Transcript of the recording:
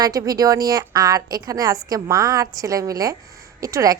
একটি ভিডিও নিয়ে। আর এখানে আজকে মা আর ছেলে মিলে একটু।